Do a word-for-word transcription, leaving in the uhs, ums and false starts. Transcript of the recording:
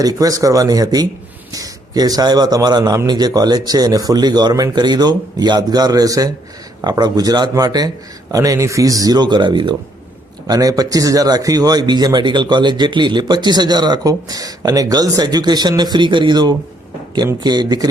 Request કરવાની હતી કે સાહેબ, આ તમારા નામની જે કોલેજ છે એને ફૂલ્લી ગવર્મેન્ટ કરી દો, યાદગાર રહેશે આપણા ગુજરાત માટે, અને એની ફીસ ઝીરો કરાવી દો. અને પચીસ હજાર રાખવી હોય બીજે મેડિકલ કોલેજ જેટલી, એટલે પચીસ હજાર રાખો અને ગર્લ્સ એજ્યુકેશનને ફ્રી કરી દો, કેમ કે દીકરી.